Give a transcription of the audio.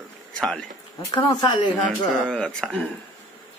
Thsale. Khülang thsale khang tsü. Thsale.